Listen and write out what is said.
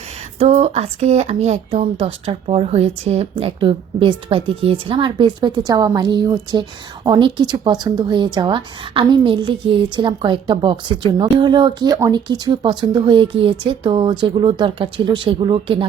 তো আজকে আমি একদম 10টার পর হয়েছে একটু বেস্ট বাইতে গিয়েছিলাম। আর বেস্ট বাইতে যাওয়া মানেই হচ্ছে অনেক কিছু পছন্দ হয়ে যাওয়া। আমি মেনলি গিয়েছিলাম কয়েকটা বক্সের জন্য। হলো কি অনেক কিছু পছন্দ হয়ে গিয়েছে, তো যেগুলো দরকার ছিল সেগুলো কেনা।